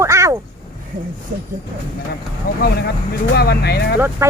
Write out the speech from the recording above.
อ้าว นะครับเขาเข้านะครับ ไม่รู้ว่าวันไหนนะครับ รถไป